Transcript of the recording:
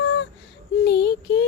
నీకే.